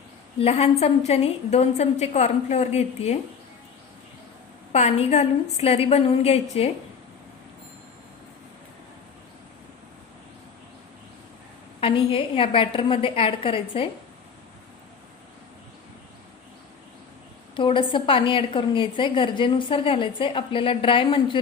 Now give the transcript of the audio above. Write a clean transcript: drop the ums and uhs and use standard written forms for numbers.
लहान चमच्यानी 2 चमचे कॉर्नफ्लॉवर घेतेय. पाणी घालून स्लरी बनवून घ्यायचे आणि हे ह्या बॅटरमध्ये ॲड करायचं आहे. थोडंसं पाणी ॲड करून घ्यायचं आहे, गरजेनुसार घालायचं आहे. आपल्याला ड्राय मंचुरियन.